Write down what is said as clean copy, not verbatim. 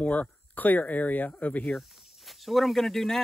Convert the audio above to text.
More clear area over here. So what I'm going to do now